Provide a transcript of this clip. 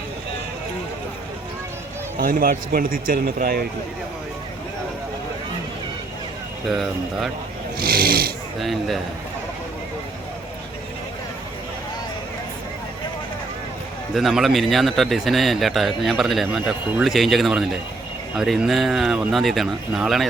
അതിന് വാട്സപ്പ് കണ്ട് തിരിച്ചറിയുന്ന പ്രായമായിട്ടില്ല. എന്താ ഡിസൈനല്ലേ ഇത്? നമ്മളെ മിനിഞ്ഞാന്നിട്ട ഡിസൈൻ അല്ല കേട്ടോ. ഞാൻ പറഞ്ഞില്ലേ, മറ്റേ ഫുള്ള് ചേഞ്ച് ആക്കുന്ന പറഞ്ഞില്ലേ. അവർ ഇന്ന് 1-ാം തീയതിയാണ്, നാളെയാണ്.